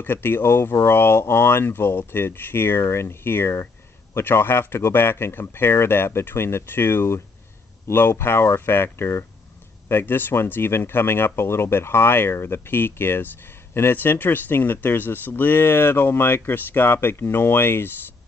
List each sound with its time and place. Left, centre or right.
0.0 s speech: left